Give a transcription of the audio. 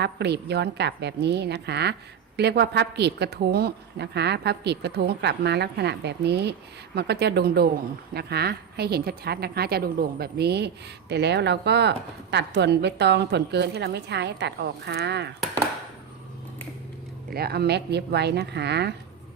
พับกลีบย้อนกลับแบบนี้นะคะ เรียกว่าพับกลีบกระทุ้งนะคะ พับกลีบกระทุ้งกลับมาลักษณะแบบนี้ มันก็จะโด่งๆนะคะ ให้เห็นชัดๆนะคะ จะโด่งๆแบบนี้ แต่แล้วเราก็ตัดส่วนใบตองส่วนเกินที่เราไม่ใช้ตัดออกค่ะ เสร็จแล้วเอาแม็กเย็บไว้นะคะ